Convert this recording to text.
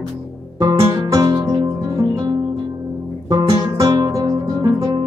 (no speech)